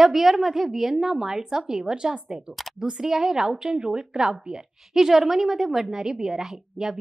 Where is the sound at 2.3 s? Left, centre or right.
Centre.